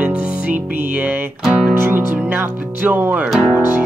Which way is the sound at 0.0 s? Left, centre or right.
Right.